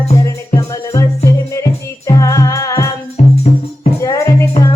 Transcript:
چرن کمل وسے میرے چیتا۔ چرن۔